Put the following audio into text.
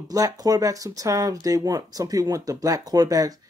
Black quarterbacks sometimes some people want the black quarterbacks.